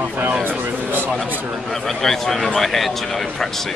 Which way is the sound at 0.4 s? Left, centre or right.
Right.